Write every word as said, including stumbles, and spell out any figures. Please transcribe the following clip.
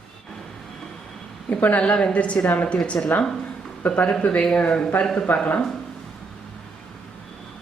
இப்போ நல்லா வெந்துருச்சு, இதை அமர்த்தி வச்சிடலாம். இப்போ பருப்பு வே பருப்பு பார்க்கலாம்.